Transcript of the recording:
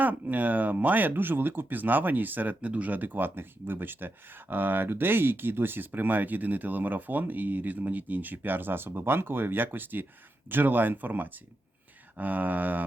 Має дуже велику впізнаваність серед не дуже адекватних, вибачте, людей, які досі сприймають єдиний телемарафон і різноманітні інші піар-засоби Банкової в якості джерела інформації.